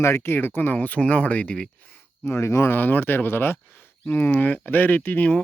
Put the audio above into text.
ಅಡಿಕೆ ಗಿಡಕ್ಕೂ ನಾವು ಸುಣ್ಣ ಹೊಡೆದಿದ್ದೀವಿ ನೋಡಿ, ನೋಡ್ತಾ ಇರ್ಬೋದಲ್ಲ. ಅದೇ ರೀತಿ ನೀವು.